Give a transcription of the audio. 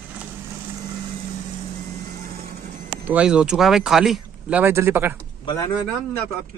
तो भाई हो चुका है भाई खाली, ले भाई जल्दी पकड़। बलेनो है ना।